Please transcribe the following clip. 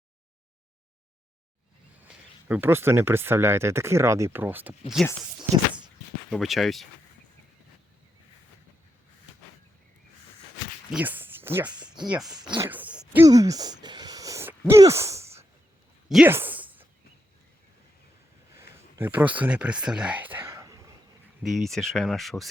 Ви просто не представляєте, я такий радий просто. Yes! Yes! Вибачаюсь. Yes! Yes! Yes! Yes! Yes! Yes! Yes! Ви просто не представляєте. Дивіться, що я знайшов.